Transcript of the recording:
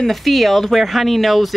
In the field where Honey knows